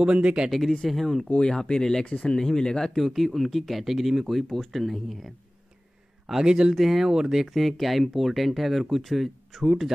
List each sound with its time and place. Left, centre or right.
0.0 s speech: right
0.5 s speech: centre
1.7 s speech: centre
3.0 s speech: centre
6.4 s speech: centre
6.7 s speech: centre
7.1 s speech: centre